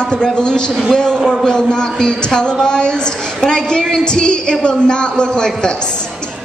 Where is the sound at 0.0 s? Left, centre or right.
Left.